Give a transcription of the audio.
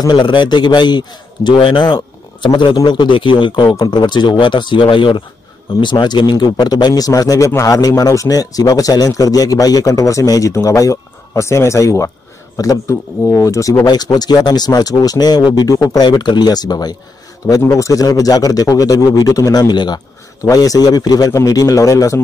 में लड़ रहे थे कि भाई जो है ना, समझ रहे हो तुम लोग तो देखी होगी कंट्रोवर्सी जो हुआ था शिवा भाई और मिस मार्च गेमिंग के ऊपर। तो भाई मिस मार्च ने भी अपना हार नहीं माना, उसने शिवा को चैलेंज कर दिया कि भाई ये कंट्रोवर्सी मैं ही जीतूंगा भाई, और सेम ऐसा ही हुआ। मतलब वो जो शिवा भाई एक्सपोज किया था मिस मार्च को, उसने वो वीडियो को प्राइवेट कर लिया शिवा भाई। तो भाई तुम लोग उसके चैनल पर जाकर देखोगे तो वो वीडियो तुम्हें ना मिलेगा। तो भाई ऐसे ही अभी free fire community में लौरे लहसुन।